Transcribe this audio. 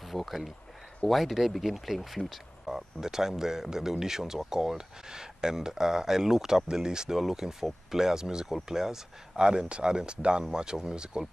Vocally. Why did I begin playing flute? The time the auditions were called, and I looked up the list. They were looking for players, musical players. I hadn't done much of musical.